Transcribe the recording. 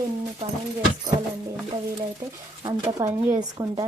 ఎన్ని పనులు చేసుకోవాలండి, ఎంత వీలైతే అంత పని చేసుకుంటా.